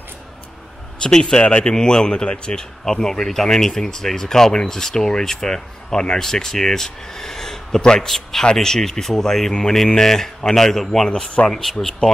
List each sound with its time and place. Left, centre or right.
1.0 s speech: centre
2.8 s speech: centre